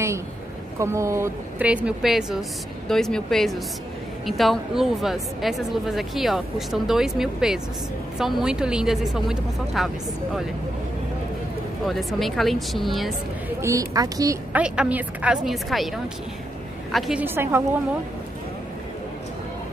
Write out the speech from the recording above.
Como 3 mil pesos, 2 mil pesos. Então, luvas. Essas luvas aqui, ó, custam 2 mil pesos. São muito lindas e são muito confortáveis. Olha. Olha, são bem calentinhas. E aqui... Ai, as minhas caíram aqui. Aqui a gente tá em qual rua, amor?